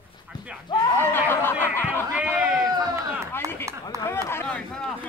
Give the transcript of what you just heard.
안 돼, 안 돼. 안 돼, 오케이. 아니, 괜찮아.